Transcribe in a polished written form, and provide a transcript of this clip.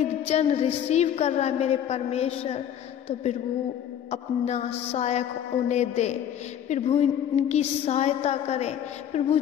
जन रिसीव कर रहा है मेरे परमेश्वर, तो प्रभु अपना सहायक उन्हें दे। प्रभु इनकी सहायता करें। प्रभु।